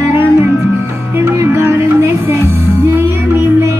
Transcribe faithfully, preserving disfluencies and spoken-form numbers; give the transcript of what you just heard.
And you're gone, and they say, do you mean they